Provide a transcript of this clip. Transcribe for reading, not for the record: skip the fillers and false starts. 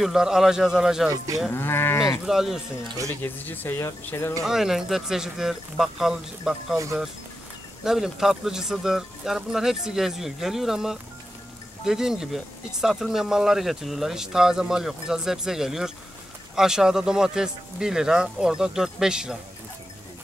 Diyorlar alacağız alacağız diye. Mecbur alıyorsun yani. Böyle gezici seyyar şeyler var mı? Aynen, zepsecidir, bakkaldır, ne bileyim tatlıcısıdır. Yani bunlar hepsi geziyor. Geliyor ama dediğim gibi hiç satılmayan malları getiriyorlar. Hiç taze mal yok. Mesela zepse geliyor. Aşağıda domates 1 lira, orada 4-5 lira.